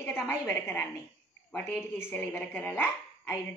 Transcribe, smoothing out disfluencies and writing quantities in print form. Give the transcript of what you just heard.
ටික තමයි ඉවර කරන්නේ. වටේ ටික ඉස්සෙල්ලා ඉවර කරලා අයින.